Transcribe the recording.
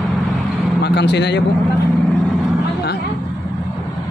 Makan sini aja, Bu. Hah?